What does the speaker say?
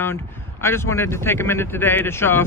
I just wanted to take a minute today to show off